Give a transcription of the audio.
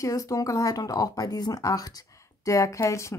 Hier ist Dunkelheit und auch bei diesen 8 der Kelchen.